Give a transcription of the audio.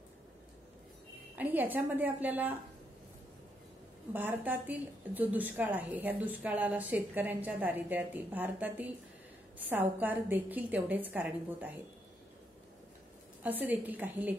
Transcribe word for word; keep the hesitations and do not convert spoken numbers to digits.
आणि याच्यामध्ये आपल्याला भारतातील जो दुष्काळ आहे, ह्या दुष्काळाला शेतकऱ्यांच्या दारिद्र्यातील भारतातील सावकार देखील तेवढेच कारणीभूत आहेत, असे देखील काही लेखक.